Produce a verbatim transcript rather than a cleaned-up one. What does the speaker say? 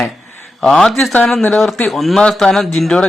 ആദ്യ സ്ഥാനം നിലനിർത്തി ഒന്നാം സ്ഥാനം ജിന്റോയുടെ.